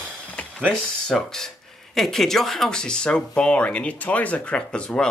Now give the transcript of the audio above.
This sucks. Hey kid, your house is so boring and your toys are crap as well.